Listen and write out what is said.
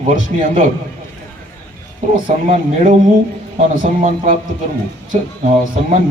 વર્ષની અંદર, બરોબર, સન્માન મેળવવું અને સન્માન પ્રાપ્ત કરવું, સન્માન.